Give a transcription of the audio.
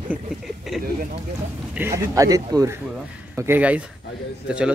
अजितपुर। Okay guys, तो चलो।